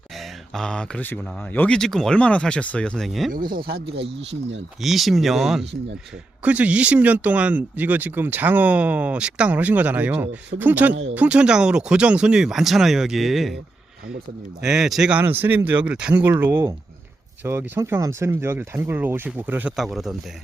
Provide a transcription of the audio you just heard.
아, 그러시구나. 여기 지금 얼마나 사셨어요, 선생님? 여기서 산 지가 20년. 20년. 20년째. 그죠. 20년 동안 이거 지금 장어 식당을 하신 거잖아요. 그렇죠. 손님 많아요. 풍천장어로 고정 손님이 많잖아요, 여기. 그렇죠. 단골 손님이 많아요. 예, 제가 아는 스님도 여기를 단골로, 저기 청평암 스님도 여기를 단골로 오시고 그러셨다고 그러던데.